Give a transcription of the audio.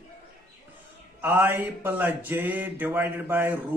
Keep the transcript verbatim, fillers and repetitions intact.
I plus J divided by root.